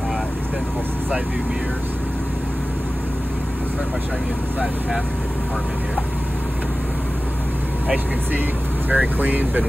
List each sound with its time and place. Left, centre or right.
8.9 s speech: right